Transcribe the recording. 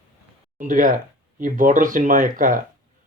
ముందుగా ఈ border cinema యొక్క